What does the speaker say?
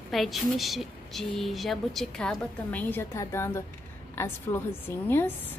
Pé de jabuticaba também já tá dando as florzinhas.